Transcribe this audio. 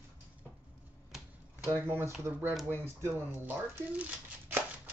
Authentic Moments for the Red Wings, Dylan Larkin.